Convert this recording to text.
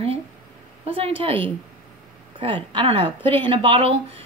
What was I going to tell you? Crud. I don't know. Put it in a bottle.